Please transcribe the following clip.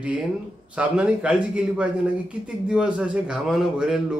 साबणाने काळजी केली पाहिजे ना की कितीक दिवस असे घामानं भरेल लोक.